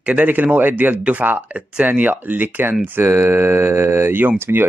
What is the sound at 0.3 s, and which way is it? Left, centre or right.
Speech, right.